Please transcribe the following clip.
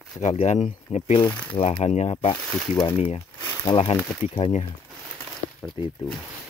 Sekalian nyepil lahannya Pak Budiwani ya. Nah, lahan ketiganya seperti itu.